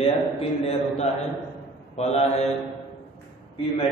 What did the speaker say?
Layer, तीन layer होता है। पहला है पी।